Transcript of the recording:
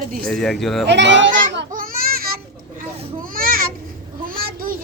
এই যে একজনের হুমা। হুমা আর হুমা দুই।